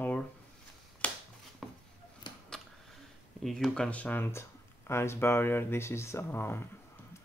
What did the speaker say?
Or you can send Ice Barrier. This is